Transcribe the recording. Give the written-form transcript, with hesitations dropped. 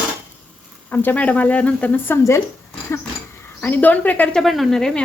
आमच्या मॅडम आल्यानंतर समजेल. आणि दोन प्रकारच्या बनवणार आहे मी.